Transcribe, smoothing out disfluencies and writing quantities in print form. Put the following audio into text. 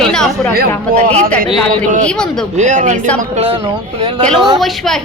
ಐನಾಪುರ ಗ್ರಾಮದಲ್ಲಿ ತಡರಾತ್ರಿ ಈ ಒಂದು ಘಟನೆ ಸಂಭವಿಸಿದೆ. ಕೆಲವು ವಿಶ್ವ.